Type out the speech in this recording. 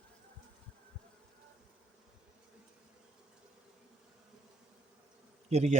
Geri.